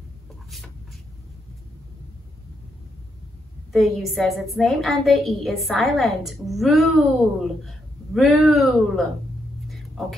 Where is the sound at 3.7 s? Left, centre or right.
Centre.